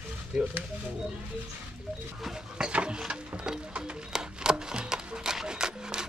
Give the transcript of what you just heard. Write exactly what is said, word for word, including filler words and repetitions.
Yuk tuh.